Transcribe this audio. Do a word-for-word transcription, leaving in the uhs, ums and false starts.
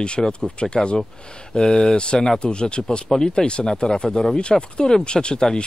Środków przekazu Senatu Rzeczypospolitej, senatora Fedorowicza, w którym przeczytaliśmy.